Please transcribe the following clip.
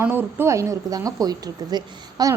400 to 500க்கு தாங்க போயிட்டுருக்குது. அதனோட.